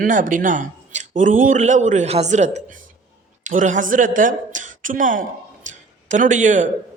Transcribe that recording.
என்ன அப்படின்னா, ஒரு ஊரில் ஒரு ஹஸ்ரத்தை சும்மா தன்னுடைய